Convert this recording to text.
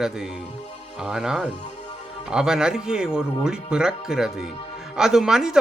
ஆனால் அவன் அருகே ஒரு ஒளி பிறக்கிறது. அது மனித.